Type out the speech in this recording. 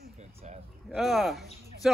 Fantastic.